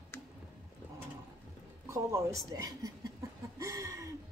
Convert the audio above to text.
Colors there.